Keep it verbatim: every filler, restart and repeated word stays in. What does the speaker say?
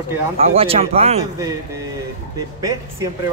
Agua champán. Antes de, de, de P siempre.